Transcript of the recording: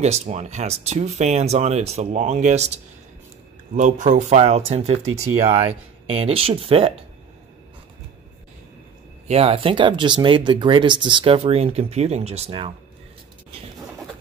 Longest one. It has two fans on it. It's the longest low profile 1050 Ti, and it should fit. Yeah, I think I've just made the greatest discovery in computing just now.